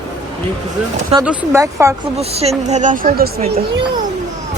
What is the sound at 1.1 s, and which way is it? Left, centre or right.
Speech, centre.